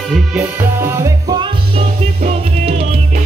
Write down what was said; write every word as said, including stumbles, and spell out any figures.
Y quién sabe cuándo sí podré olvidar.